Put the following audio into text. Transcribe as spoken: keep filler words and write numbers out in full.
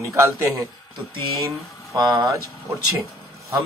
निकालते हैं तो तीन, पाँच और छः। हम।